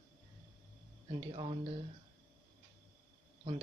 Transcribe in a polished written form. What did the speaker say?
In die aande.